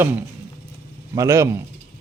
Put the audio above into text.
มาเริ่ม